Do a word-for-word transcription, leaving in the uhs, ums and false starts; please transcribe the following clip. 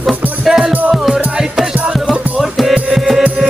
ফোটে লো, রাইতে শালুক ফোটে।